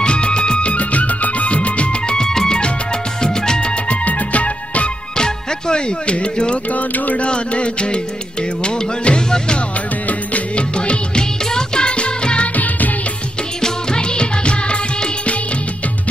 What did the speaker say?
હે કોઈ કે જો કાનુડાને જઈ કે વો હળી વગાડે નહીં. કોઈ કે જો કાનુડાને જઈ કે વો હળી વગાડે નહીં.